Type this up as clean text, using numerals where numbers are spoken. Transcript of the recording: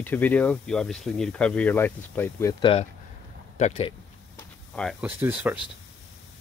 YouTube video, you obviously need to cover your license plate with duct tape. Alright, let's do this first.